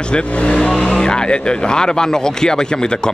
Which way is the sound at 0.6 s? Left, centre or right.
Centre.